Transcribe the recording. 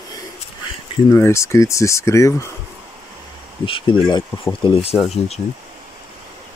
Quem não é inscrito, se inscreva. Deixa aquele like para fortalecer a gente aí.